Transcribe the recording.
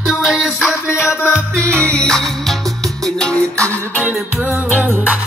The way you swept me off my feet, you know you could have been a book.